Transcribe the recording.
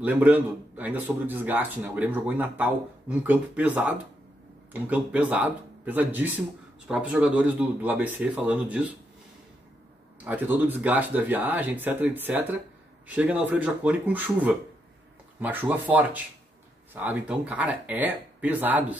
Lembrando, ainda sobre o desgaste, né? O Grêmio jogou em Natal num campo pesado, pesadíssimo. Os próprios jogadores do ABC falando disso. Vai ter todo o desgaste da viagem, etc, etc. Chega na Alfredo Jaconi com chuva. Uma chuva forte, sabe? Então, cara, é pesado.